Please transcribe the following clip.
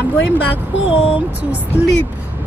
I'm going back home to sleep.